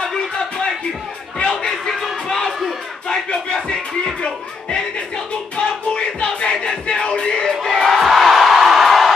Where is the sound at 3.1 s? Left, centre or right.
Centre.